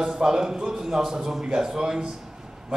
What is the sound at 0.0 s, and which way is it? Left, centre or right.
A man's voice, right.